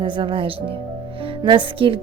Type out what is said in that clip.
Незалежні, наскільки